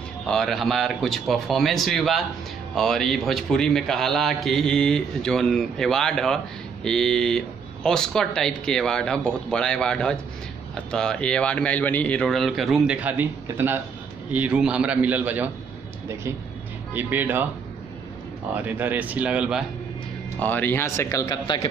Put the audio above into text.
और हमार कुछ परफॉर्मेंस भी बा। और ये भोजपुरी में कहाला कि ई जोन अवार्ड ह, ई ऑस्कर टाइप के अवार्ड ह, बहुत बड़ा अवार्ड ह। तो ये अवार्ड में आइल बनी। ई रोडल के रूम देखा दी, कितना ई रूम हमरा मिलल बा। जो देखी, ई बेड ह और इधर एसी लगल बा और यहाँ से कलकत्ता के।